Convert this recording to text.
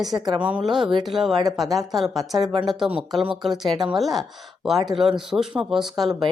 చేసే క్రమంలో వీటిలో వాడే పదార్థాలు పచ్చడి బండతో ముక్కలు ముక్కలు చేయడం వల్ల వాటిలోని సూక్ష్మ పోషకాలు.